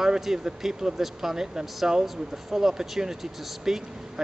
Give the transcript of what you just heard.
Of the people of this planet themselves with the full opportunity to speak.